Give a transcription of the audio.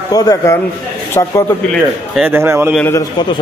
দেখান, চাক্কা তো ক্লিয়ার। হ্যাঁ দেখেন আমাদের ম্যানেজার কত।